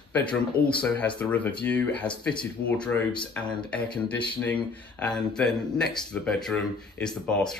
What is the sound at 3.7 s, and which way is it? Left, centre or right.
Speech, centre.